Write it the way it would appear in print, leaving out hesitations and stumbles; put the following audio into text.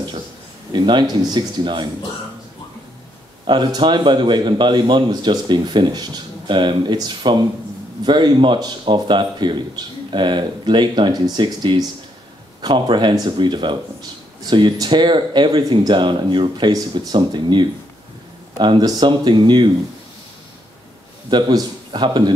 In 1969, at a time, by the way, when Ballymun was just being finished. It's from very much of that period, late 1960s, comprehensive redevelopment. So you tear everything down and you replace it with something new. And the something new that was happened in